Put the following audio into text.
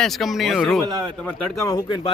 કંપનીનું રૂ. આવે તમારે તડકામાં હુકીને.